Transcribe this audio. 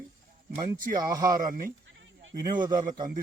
మంచి ఆహారాన్ని వినియోగదారులకు.